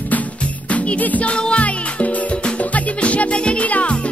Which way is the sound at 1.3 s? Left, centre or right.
Left.